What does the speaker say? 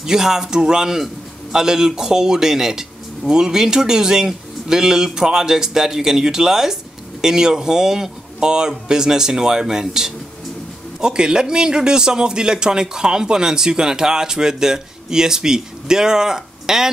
You have to run a little code in it. We'll be introducing little, little projects that you can utilize in your home or business environment. Okay, let me introduce some of the electronic components you can attach with the ESP. There are